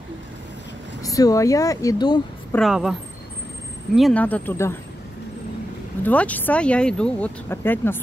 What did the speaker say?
Все, а я иду вправо. Мне надо туда. В 2 часа я иду вот опять на